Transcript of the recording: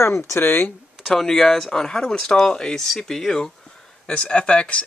I'm today telling you guys on how to install a CPU, this FX